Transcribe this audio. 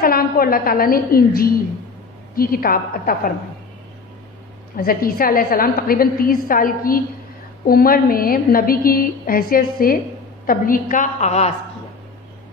सलाम को अल्लाह ताला ने इंजील की किताब अता फरमाई। हज़रत ईसा अलैहिस्सलाम तकरीबन 30 साल की उम्र में नबी की हैसियत से तबलीग का आगाज़ किया।